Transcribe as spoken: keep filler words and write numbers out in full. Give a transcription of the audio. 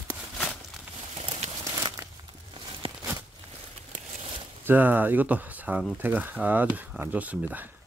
자, 이것도 상태가 아주 안 좋습니다.